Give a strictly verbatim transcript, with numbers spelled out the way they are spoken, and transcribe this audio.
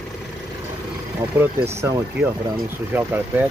Uma proteção aqui, ó, para não sujar o carpete.